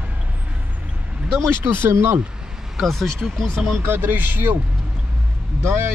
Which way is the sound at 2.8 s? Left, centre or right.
Centre.